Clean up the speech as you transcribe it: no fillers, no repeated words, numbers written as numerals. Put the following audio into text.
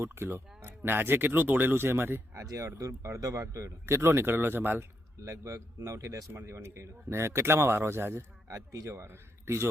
14 kilo. ને આજે કેટલું તોડેલું છે એમાંથી? આજે અડધો ભાગ તોડ્યો. કેટલો નીકળેલો છે માલ? લગભગ 9થી 10 મણ જેવો નીકળ્યો. ને કેટલામાં વારો છે આજે? આજ ત્રીજો વારો છે. ત્રીજો.